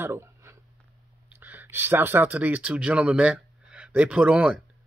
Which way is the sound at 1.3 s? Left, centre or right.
Right.